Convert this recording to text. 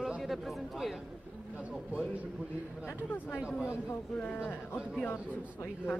Reprezentuje. Dlaczego znajdują w ogóle odbiorców swoich